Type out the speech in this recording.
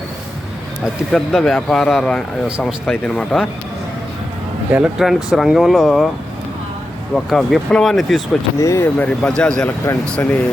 అతిపెద్ద వ్యాపార సంస్థ ఇది అనమాట. ఎలక్ట్రానిక్స్ రంగంలో ఒక విప్లవాన్ని తీసుకొచ్చింది మరి బజాజ్ ఎలక్ట్రానిక్స్ అని.